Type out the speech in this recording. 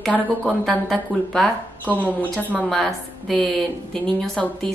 Cargo con tanta culpa como muchas mamás de niños autistas.